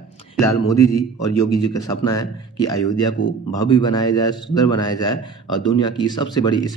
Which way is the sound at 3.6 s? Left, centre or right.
Centre.